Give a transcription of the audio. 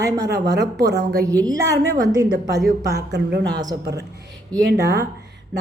தாய்மாராக வரப்போகிறவங்க எல்லாருமே வந்து இந்த பதிவு பார்க்கணுன்னு நான் ஆசைப்பட்றேன். ஏண்டா?